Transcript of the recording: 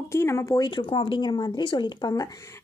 நம்ம போயிட்டுருக்கோம் அப்படிங்கிற மாதிரி சொல்லியிருப்பாங்க.